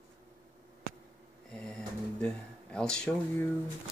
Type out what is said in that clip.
And I'll show you.